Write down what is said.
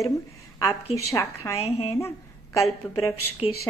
आपकी शाखाएं हैं ना, कल्प वृक्ष की।